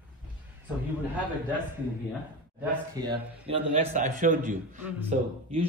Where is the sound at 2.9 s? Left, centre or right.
Centre.